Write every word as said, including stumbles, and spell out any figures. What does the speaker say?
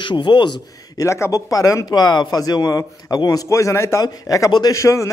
Chuvoso, ele acabou parando pra fazer uma, algumas coisas, né, e tal, e acabou deixando, né?